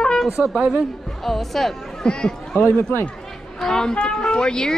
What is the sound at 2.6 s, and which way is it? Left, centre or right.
Speech, left.